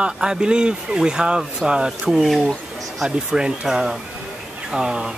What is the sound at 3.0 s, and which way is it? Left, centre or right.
Speech, centre.